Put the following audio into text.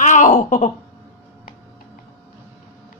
Ow!